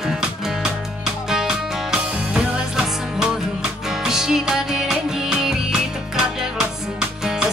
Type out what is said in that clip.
Vylezla jsem horu, vyšší tady není, vítr krade vlasy.